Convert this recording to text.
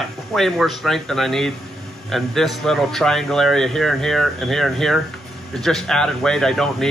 Way more strength than I need. And this little triangle area here and here and here and here is just added weight I don't need.